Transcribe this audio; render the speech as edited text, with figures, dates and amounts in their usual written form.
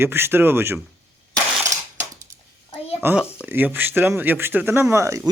Yapıştır babacığım. Aa, yapıştırdın ama.